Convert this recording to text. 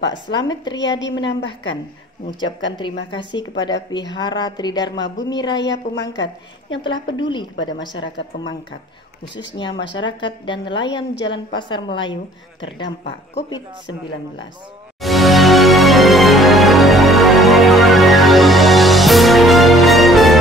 Pak Slamet Riyadi menambahkan, mengucapkan terima kasih kepada Vihara Tridharma Bumi Raya Pemangkat yang telah peduli kepada masyarakat Pemangkat, khususnya masyarakat dan nelayan Jalan Pasar Melayu terdampak COVID-19.